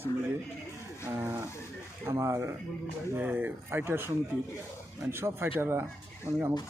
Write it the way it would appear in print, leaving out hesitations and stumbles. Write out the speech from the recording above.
যে আমার যে ফাইটার সমিতির মানে সব ফাইটাররা মানে আমার।